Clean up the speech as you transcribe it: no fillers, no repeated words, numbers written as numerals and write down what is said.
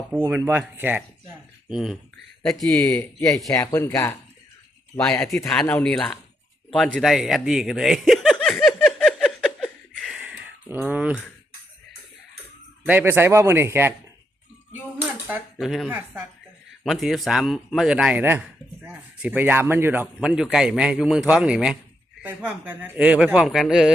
ปู่แม่นบ่แขก จ้ะ แต่จี้ใหญ่แขกเพิ่นกะไหว้อธิษฐานเอานี่ล่ะก่อนสิได้แอดดี้ก็เลย ได้ไปใส่บ่มื้อนี้แขก อยู่เฮือนตัด อยู่เฮือน หาสักจ้ะ วันที่13มาเอิ้นไอ้นะ จ้ะ สิพยายามมันอยู่ดอก มันอยู่ใกล้ไหมอยู่เมืองท้องนี่ไหม ไปพร้อมกันนะ เออไปพร้อมกันเออ